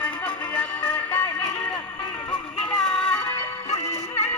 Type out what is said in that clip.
ก็เปลือกเกิดได้ไม่เลือกที่ลุ่มที่ดอนผู้หญิงนั้น